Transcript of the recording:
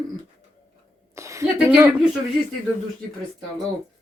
Я таке Ну. люблю, щоб з'їсти, до душі пристало. О.